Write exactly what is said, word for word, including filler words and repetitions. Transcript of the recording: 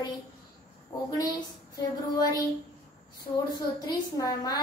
ઓગણીસ ફેબ્રુઆરી સોળસો ત્રીસમાં.